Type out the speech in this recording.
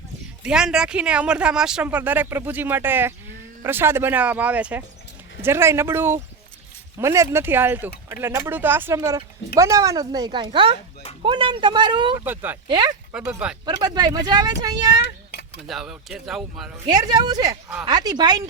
ધ્યાન રાખીને અમરધામ આશ્રમ પર દરેક પ્રભુજી માટે પ્રસાદ બનાવવામાં આવે છે. જરાય નબળું મને જ નથી હાલતું, એટલે નબળું તો આશ્રમ પર બનાવવાનું જ નહીં કાંઈ. હા, શું નામ તમારું? પરબતભાઈ. હે? પરબતભાઈ. પરબતભાઈ, મજા આવે છે અહીંયા? મજા આવે. ઘેર જાવું મારે. ઘેર જવું છે? હાથી ભાઈ.